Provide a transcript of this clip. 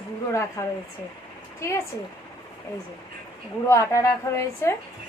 গুঁড়ো রাখা রয়েছে, ঠিক আছে? এই যে গুঁড়ো আটা রাখা রয়েছে।